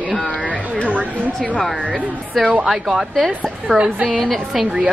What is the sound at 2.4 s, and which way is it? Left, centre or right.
A woman's voice, centre.